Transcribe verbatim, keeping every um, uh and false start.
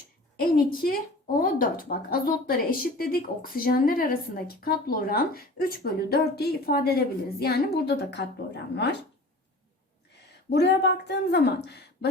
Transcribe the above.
N iki O dört. Bak azotları eşitledik. Oksijenler arasındaki katlı oran üç bölü dört diye ifade edebiliriz. Yani burada da katlı oran var. Buraya baktığım zaman